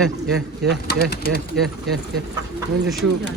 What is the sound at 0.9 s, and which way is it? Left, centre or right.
Speech, left.